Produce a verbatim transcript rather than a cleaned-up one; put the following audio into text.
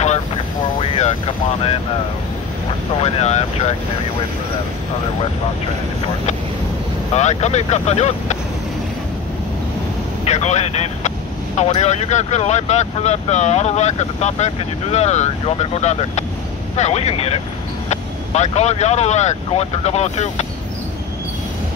Before we uh, come on in, uh, we're still waiting on Amtrak. Maybe wait for that other westbound train to depart. All right, come in, Castañon. Yeah, go ahead, Dave. Are you guys going to line back for that uh, auto rack at the top end? Can you do that, or you want me to go down there? All right, we can get it. All right, calling the auto rack, going through double oh two.